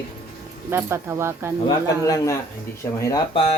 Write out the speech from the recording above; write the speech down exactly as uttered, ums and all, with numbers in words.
Dapat hawakan mo lang. Hawakan lang na hindi siya mahirapan.